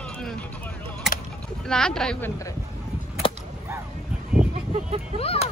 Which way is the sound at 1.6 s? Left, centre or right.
Centre.